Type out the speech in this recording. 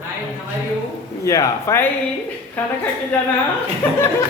Hi, how are you? Yeah, fine. खाना खा के जाना।